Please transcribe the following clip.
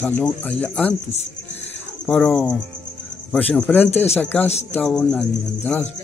Salón allá antes. Pero pues enfrente de esa casa estaba un almendral.